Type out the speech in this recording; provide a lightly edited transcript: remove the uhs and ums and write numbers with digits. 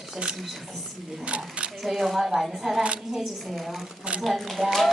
주셨으면 좋겠습니다. 저희 영화 많이 사랑해 주세요. 감사합니다.